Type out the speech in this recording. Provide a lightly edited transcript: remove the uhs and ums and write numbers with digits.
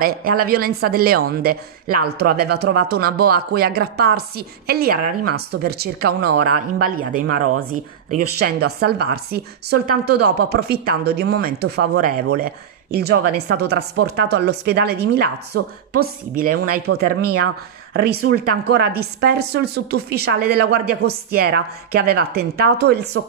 E alla violenza delle onde. L'altro aveva trovato una boa a cui aggrapparsi e lì era rimasto per circa un'ora in balia dei marosi, riuscendo a salvarsi soltanto dopo, approfittando di un momento favorevole. Il giovane è stato trasportato all'ospedale di Milazzo, possibile una ipotermia. Risulta ancora disperso il sottufficiale della Guardia Costiera che aveva tentato il soccorso.